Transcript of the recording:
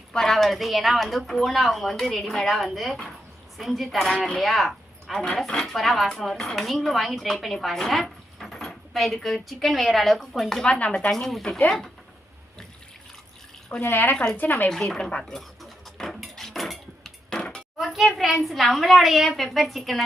சூப்பராக வருது. ஏன்னா வந்து கோனா அவங்க வந்து ரெடிமேடாக வந்து செஞ்சு தராங்க இல்லையா, அதனால சூப்பராக வாசம் வரும். ஸோ நீங்களும் வாங்கி ட்ரை பண்ணி பாருங்கள். இப்போ இதுக்கு சிக்கன் வேகிற அளவுக்கு கொஞ்சமாக நம்ம தண்ணி ஊற்றிட்டு கொஞ்சம் நேரம் கழித்து நம்ம எப்படி இருக்குன்னு பார்க்கலாம். ஓகே ஃப்ரெண்ட்ஸ், நம்மளுடைய பெப்பர் சிக்கன்.